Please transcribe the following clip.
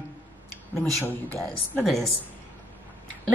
Let me show you guys. Look at this.